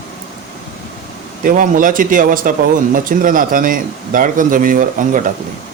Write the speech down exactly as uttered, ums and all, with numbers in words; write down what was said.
तेव्हा मुलाची ती अवस्था पाहून मच्छिंद्रनाथाने धाडकन जमिनीवर अंग टाकले.